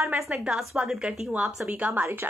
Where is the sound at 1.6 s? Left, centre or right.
Right.